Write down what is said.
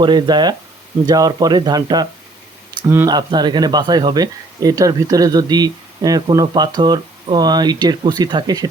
উপরে যাওয়ার পরে ধানটা আপনার এখানে বাছাই হবে। এটার ভিতরে যদি কোনো পাথর, ইটের কুচি থাকে।